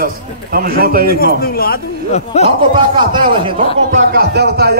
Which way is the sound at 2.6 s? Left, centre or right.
Centre.